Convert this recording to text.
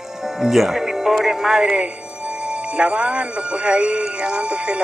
Ya. Entonces mi pobre madre lavando, pues ahí, ganándose la